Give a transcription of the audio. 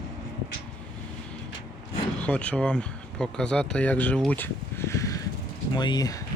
Хочу вам показати, як живуть мої.